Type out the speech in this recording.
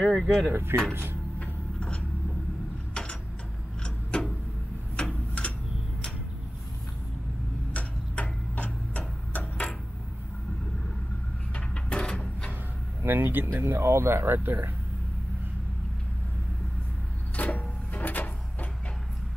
Very good, it appears. And then you get into all that right there.